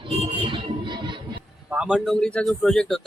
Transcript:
बामणडोंगरीचा जो प्रोजेक्ट होता.